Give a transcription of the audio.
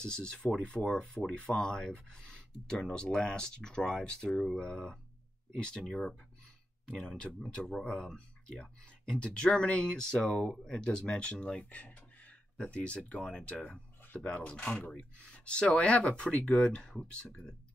This is 44, 45 during those last drives through Eastern Europe, you know, into Germany. So it does mention like that these had gone into the battles in Hungary. So I have a pretty good, oops, I'm gonna